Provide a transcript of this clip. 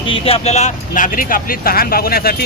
की इथे आपल्याला नागरिक आपली तहान भागवण्यासाठी.